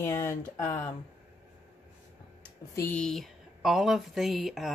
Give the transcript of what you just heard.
And all of the